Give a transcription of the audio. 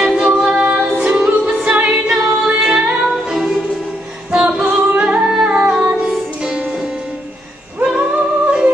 No other superstar, you know that I'll be paparazzi.